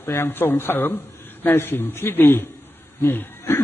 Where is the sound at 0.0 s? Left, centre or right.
Left.